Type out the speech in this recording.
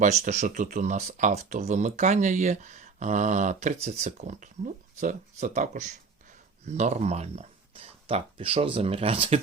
Бачите, що тут у нас автовимикання є 30 секунд. Ну, це також нормально. Так, пішов заміряти.